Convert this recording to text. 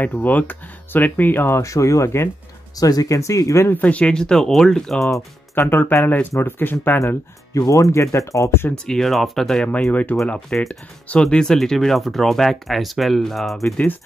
Might work. So let me show you again. So as you can see, even if I change the old control panel as notification panel, you won't get that options here after the MIUI 12 update. So there's a little bit of a drawback as well with this.